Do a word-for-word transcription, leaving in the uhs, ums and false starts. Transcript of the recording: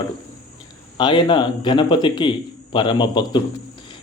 ఆయన గణపతికి పరమ భక్తుడు.